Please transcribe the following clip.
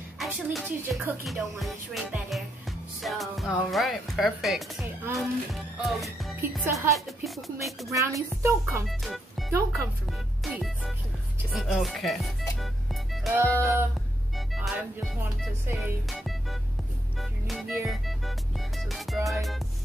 Actually, choose the cookie dough one. It's way better. So. All right, perfect. Okay, Pizza Hut, the people who make the brownies, don't come for me, please. Just, Okay. I just wanted to say, if you're new here, subscribe.